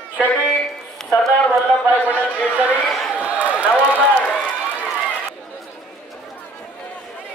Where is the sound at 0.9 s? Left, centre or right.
Centre.